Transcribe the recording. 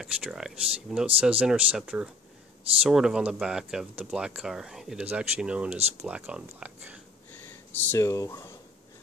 Xdrives. Even though it says Interceptor sort of on the back of the black car, it is actually known as black on black. So